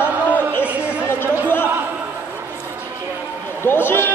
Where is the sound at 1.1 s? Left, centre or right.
Left.